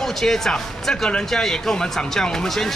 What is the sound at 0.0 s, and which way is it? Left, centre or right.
Speech, centre.